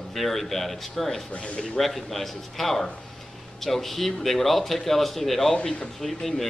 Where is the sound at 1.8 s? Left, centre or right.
Centre.